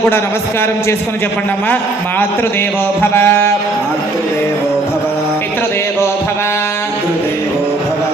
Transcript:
కూడా నమస్కారం చేసుకుని చెప్పండి అమ్మా. మాతృదేవో భవ, మాతృదేవో భవ, పితృదేవో భవ, పితృదేవో భవ.